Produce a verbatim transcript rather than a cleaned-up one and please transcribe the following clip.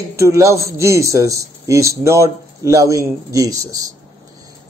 To love Jesus is not loving Jesus.